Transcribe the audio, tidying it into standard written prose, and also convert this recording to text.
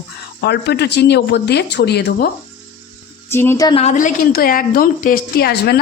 অল্প একটু চিনি ওপর দিয়ে ছড়িয়ে দেবো। চিনিটা না দিলে কিন্তু একদম টেস্টি আসবে না।